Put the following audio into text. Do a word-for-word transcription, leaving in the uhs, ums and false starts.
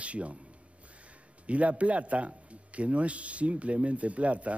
Y la plata, que no es simplemente plata,